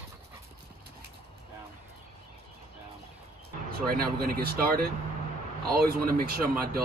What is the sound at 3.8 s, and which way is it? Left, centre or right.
Speech, right.